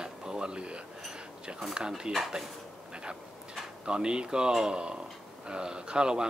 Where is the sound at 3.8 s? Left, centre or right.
Right.